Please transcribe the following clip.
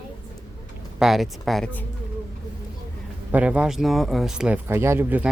Перець, перець. Переважно сливка. Я люблю, знаєте,